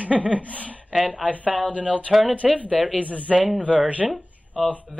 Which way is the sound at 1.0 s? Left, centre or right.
Right.